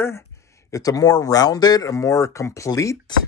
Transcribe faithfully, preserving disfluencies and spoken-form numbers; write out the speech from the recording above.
It's a more rounded, a more complete.